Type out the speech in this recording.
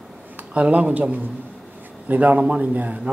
அதெல்லாம் கொஞ்சம் நிதானமாக நீங்கள்.